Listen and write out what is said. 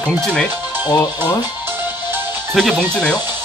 벙찌네? 되게 벙찌네요?